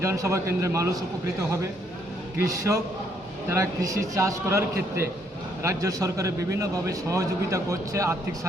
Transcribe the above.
বিধানসভা কেন্দ্রের মানুষ উপকৃত হবে। কৃষক তারা কৃষি চাষ করার ক্ষেত্রে রাজ্য সরকারের বিভিন্নভাবে সহযোগিতা করছে, আর্থিক।